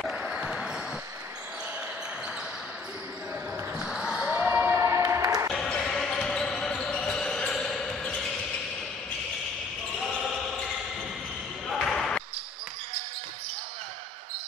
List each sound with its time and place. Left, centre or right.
0.1 s basketball bounce: centre
3.7 s basketball bounce: centre
4.5 s a sound: right
4.7 s a sound: right
5.5 s basketball bounce: centre
9.9 s basketball bounce: centre
11.6 s basketball bounce: centre